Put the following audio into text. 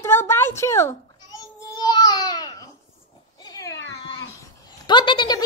It will bite you. Put it in the